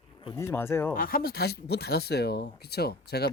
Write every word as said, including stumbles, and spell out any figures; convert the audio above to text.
건드리지 마세요. 아, 하면서 다시 문 닫았어요. 그쵸? 제가.